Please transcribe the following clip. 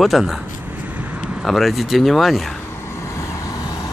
Вот она. Обратите внимание.